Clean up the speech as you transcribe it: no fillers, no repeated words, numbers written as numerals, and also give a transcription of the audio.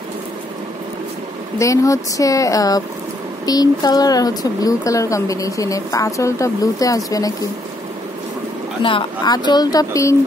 দেন হচ্ছে pink colour আর হচ্ছে blue colour কম্বিনেশনে। আঁচলটা ব্লুতে আসবে নাকি? না, আঁচলটা পিঙ্ক।